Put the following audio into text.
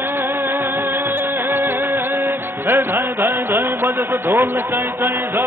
हे धाय धाय धाय बजत ढोल चै चै।